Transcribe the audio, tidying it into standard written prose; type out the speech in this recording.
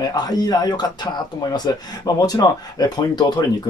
あ、いいな、よかったなと思います。もちろん、ポイントを取りに行く。